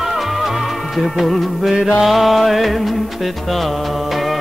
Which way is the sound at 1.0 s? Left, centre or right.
Centre.